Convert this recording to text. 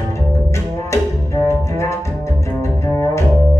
(no speech)